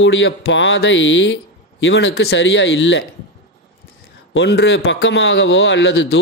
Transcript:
கூடிய பாதை இவனுக்கு சரியா இல்லை. ஒன்று பக்கமாகவோ அல்லது.